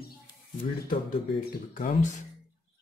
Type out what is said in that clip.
Width of the belt becomes.